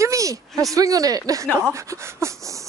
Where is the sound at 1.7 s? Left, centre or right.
Right.